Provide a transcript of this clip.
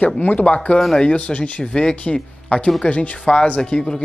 Que é muito bacana isso, a gente vê que aquilo que a gente faz aqui, aquilo que